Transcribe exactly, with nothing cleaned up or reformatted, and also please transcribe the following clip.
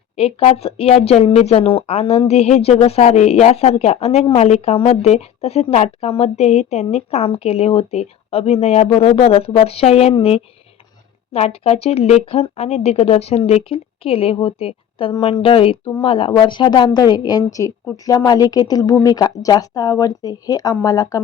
एकाच या जन्मी जणू, आनंदी हे जग सारे यासारख्या अनेक मालिकांमध्ये तसेच नाटकांमध्येही त्यांनी काम केले होते. अभिनयाबरोबरच वर्षा यांनी नाटकाचे लेखन आणि दिग्दर्शन देखील केले होते. तर मंडळी, तुम्हाला वर्षा दांदळे यांची कुठल्या मालिकेतील भूमिका जास्त आवडते हे आम्हाला कमेंट.